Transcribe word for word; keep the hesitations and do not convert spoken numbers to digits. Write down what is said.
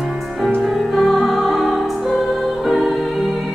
About the way.